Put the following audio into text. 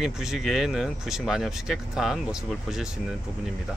부식 외에는 부식 많이 없이 깨끗한 모습을 보실 수 있는 부분입니다.